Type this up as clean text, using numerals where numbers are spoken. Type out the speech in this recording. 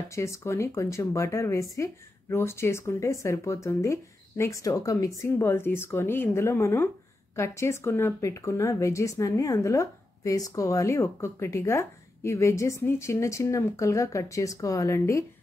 చేసుకొని కొంచెం బటర్ వేసి రోస్ట్ చేసుకుంటే సరిపోతుంది. నెక్స్ట్ ఒక మిక్సింగ్ బౌల్ తీసుకొని ఇందులో మనం కట్ చేసుకున్న పెట్టుకున్న వెజ్జెస్ అన్ని అందులో వేసుకోవాలి ఒక్కొక్కటిగా. ఈ వెజ్జెస్ని చిన్న చిన్న ముక్కలుగా కట్ చేసుకోవాలండి.